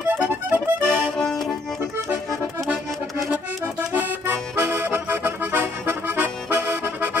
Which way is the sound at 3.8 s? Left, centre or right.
Right.